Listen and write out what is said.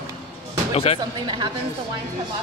Which is something that happens. The wines have lots